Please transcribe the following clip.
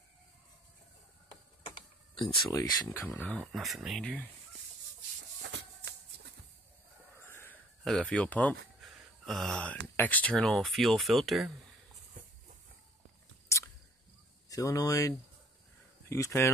Insulation coming out, nothing major. I got a fuel pump, an external fuel filter, solenoid, fuse panel.